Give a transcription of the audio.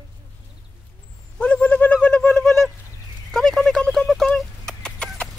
Wulle, wulle, wulle, wulle, wulle, wulle. Komm, komm, komm, komm, komm.